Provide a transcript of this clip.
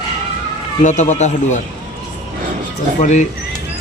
লতাপাতা হার্ডওয়্যার। তারপরে।